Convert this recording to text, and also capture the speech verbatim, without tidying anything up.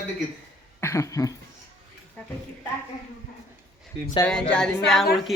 सगळ्यांच्या आधी मी आंघोळ केली.